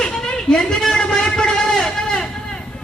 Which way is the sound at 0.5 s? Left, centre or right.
Centre.